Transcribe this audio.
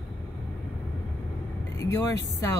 Yourself.